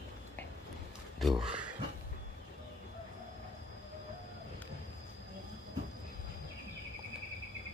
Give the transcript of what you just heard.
Duh.